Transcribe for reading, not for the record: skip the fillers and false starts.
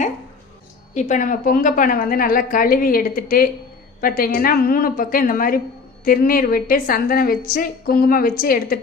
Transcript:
இப்போ நம்ம பொங்க பானை வந்து நல்லா கழுவி எடுத்துட்டு பார்த்திங்கன்னா 3 பக்கம் இந்த மாதிரி திருநீர் விட்டு சந்தனம் வச்சு குங்குமம் வச்சு எடுத்துட்டு.